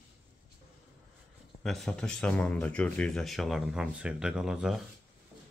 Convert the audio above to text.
Və satış zamanında gördüyünüz əşyaların hamısı evdə qalacaq.